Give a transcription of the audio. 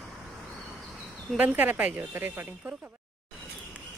बंद करायला पाहिजे होतं रेकॉर्डिंग. करू का?